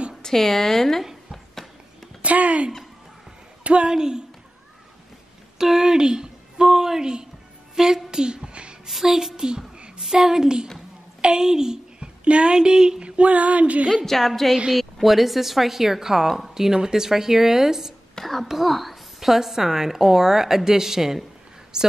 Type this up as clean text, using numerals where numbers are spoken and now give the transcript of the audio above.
10. 10, 20, 30, 40, 50, 60, 70, 80, 90, 100. Good job, JB. What is this right here called? Do you know what this right here is? A plus. Plus sign or addition. So